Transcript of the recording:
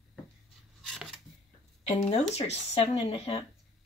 And those are 7.5.